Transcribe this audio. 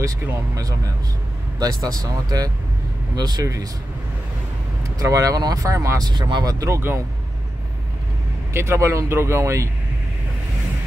2 km mais ou menos, da estação até o meu serviço. Eu trabalhava numa farmácia, chamava Drogão. Quem trabalhou no Drogão aí?